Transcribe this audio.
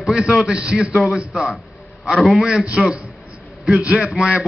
Переписувати з чистого листа. Аргумент, що бюджет має